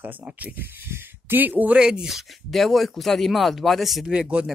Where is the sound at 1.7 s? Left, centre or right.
Centre.